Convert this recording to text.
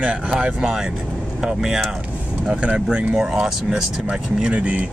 Hivemind, help me out. How can I bring more awesomeness to my community?